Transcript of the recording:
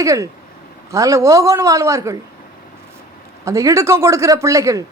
அதில் ஓகோன்னு வாழ்வார்கள். அந்த இடுக்கம் கொடுக்கிற பிள்ளைகள்.